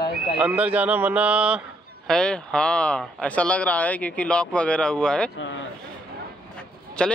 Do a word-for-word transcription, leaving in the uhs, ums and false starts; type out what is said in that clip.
अंदर जाना मना है, हाँ ऐसा लग रहा है क्योंकि लॉक वगैरह हुआ है। चले।